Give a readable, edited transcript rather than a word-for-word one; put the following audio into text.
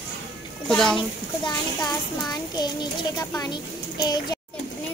खुदा ने कहा, आसमान के नीचे का पानी एक जगह से अपने।